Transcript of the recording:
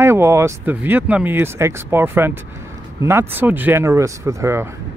Was the Vietnamese ex-boyfriend not so generous with her?